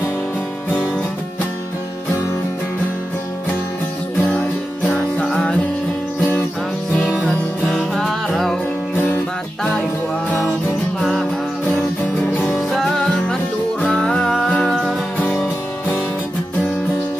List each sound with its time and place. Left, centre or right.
4.2 s music: centre
7.7 s music: centre
8.9 s music: left
11.0 s music: centre
12.3 s music: left
12.5 s music: centre
15.1 s music: centre